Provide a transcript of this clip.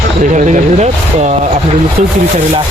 এখান থেকে ধরে আপনার হলো 34 আর হলো।